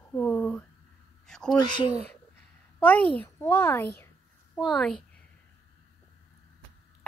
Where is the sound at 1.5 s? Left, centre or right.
Centre.